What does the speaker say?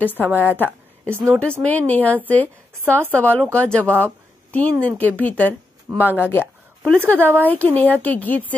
थमाया था। इस नोटिस में नेहा से 7 सवालों का जवाब 3 दिन के भीतर मांगा गया। पुलिस का दावा है कि नेहा के गीत से।